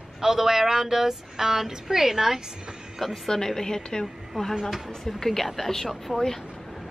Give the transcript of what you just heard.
All the way around us, and it's pretty nice. Got the sun over here too. Oh, hang on, let's see if I can get a better shot for you.